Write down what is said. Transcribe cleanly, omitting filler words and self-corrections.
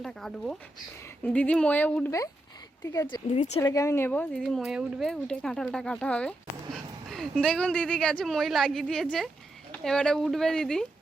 কাটবো, দিদি ময়ে উঠবে, ঠিক আছে? দিদির ছেলেকে আমি নেবো, দিদি ময়ে উঠবে, উঠে কাঁঠালটা কাটা হবে। দেখুন দিদি গেছে, মই লাগিয়ে দিয়েছে, এবারে উঠবে দিদি।